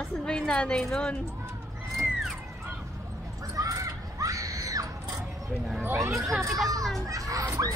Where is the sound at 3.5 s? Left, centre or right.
Right.